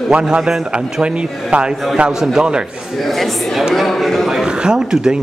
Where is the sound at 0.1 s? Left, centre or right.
Centre.